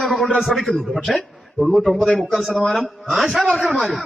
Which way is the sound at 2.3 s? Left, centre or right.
Centre.